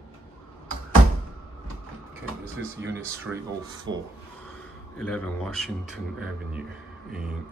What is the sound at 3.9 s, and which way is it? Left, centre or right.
Speech, right.